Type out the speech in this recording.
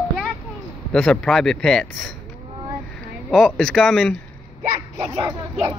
Those are private pets. Oh, it's coming.